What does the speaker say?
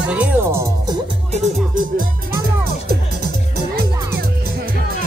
Bienvenido.